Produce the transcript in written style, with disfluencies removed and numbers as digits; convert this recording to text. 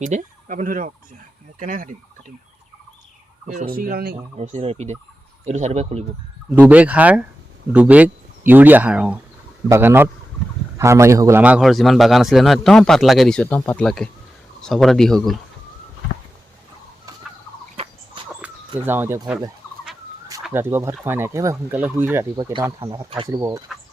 দে। আপুনি ধৰি থাকক, মোক কেনেকৈ কাটিম? এই ৰছীডাল নেকি? ৰছীডাল ৰেপি দে। এইটো চাইডৰ পৰা খুলিব। দুবেগ সাৰ, দুবেগ ইউৰিয়া সাৰ। বাগানত সাৰ মাৰি হৈ গ'ল। আমাৰ ঘৰৰ যিমান বাগান আছিলে নহয়, একদম পাতলাকৈ দিছোঁ, একদম পাতলাকৈ চবতে দি হৈ গ'ল। এতিয়া যাওঁ এতিয়া ঘৰলৈ। ৰাতিপুৱা ভাত খোৱাই নাই, একেবাৰে সোনকালে শুই ৰাতিপুৱা কেইটামান ঠাণ্ডা ভাত খাইছিলোঁ বাৰু।